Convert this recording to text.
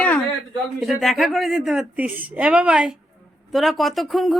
একটু দেখা করে যেতে পারতিস। এ বাবাই, তোরা কতক্ষণ?